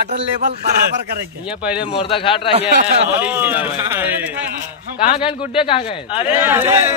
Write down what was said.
Water level बराबर करेंगे। ये पहले मोरदा घाट रह गया है, होली खेला हुआ है। कहाँ गए गुड्डे, कहाँ गए? अरे।